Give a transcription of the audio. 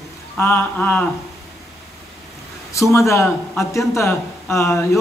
ಆ ಸುಮದ ಅತ್ಯಂತ.